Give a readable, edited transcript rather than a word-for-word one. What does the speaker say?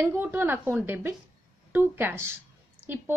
Senguttuvan account debit to cash. இப்போ